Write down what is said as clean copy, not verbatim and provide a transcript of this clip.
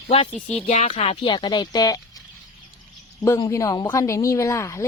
ว่าสิฉีดยาฆ่าเพลี้ยก็ได้แต่เบิ่งพี่น้อง บ่คันได้มีเวลาเลย